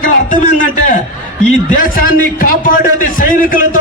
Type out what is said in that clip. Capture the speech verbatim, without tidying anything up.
అర్థం ఏంటంటే, ఈ దేశాన్ని కాపాడేది సైనికులతో.